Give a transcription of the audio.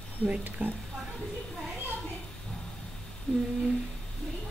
Red color.